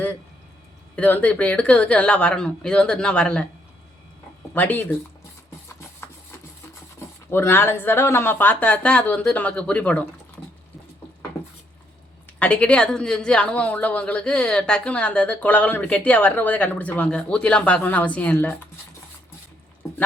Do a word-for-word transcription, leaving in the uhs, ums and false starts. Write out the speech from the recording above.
இது வந்து இப்படி எடுக்கிறதுக்கு நல்லா வரணும். இது வந்து இன்னும் வரலை, வடியுது. ஒரு நாலஞ்சு தடவை நம்ம பார்த்தா தான் அது வந்து நமக்கு புரிபடும். அடிக்கடி அது செஞ்சு செஞ்சு அனுபவம் உள்ளவங்களுக்கு டக்குன்னு அந்த இது கொலகொலன்னு இப்படி கெட்டியாக வர்ற போதே கண்டுபிடிச்சிருவாங்க. ஊற்றிலாம் பார்க்கணுன்னு அவசியம் இல்லை.